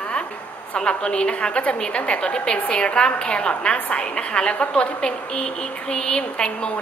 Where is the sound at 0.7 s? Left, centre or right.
Left.